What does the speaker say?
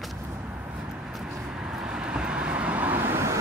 (no speech)